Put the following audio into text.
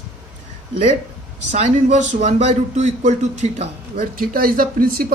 Let sine inverse 1 by root 2 equal to theta, where theta is the principal.